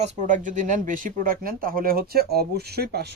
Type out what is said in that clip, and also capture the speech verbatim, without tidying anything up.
Product যদি নেন, বেশি প্রোডাক্ট নেন, তাহলে হচ্ছে অবশ্যই পাঁচশো।